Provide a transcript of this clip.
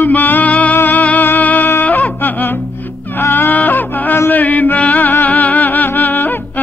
ما علينا.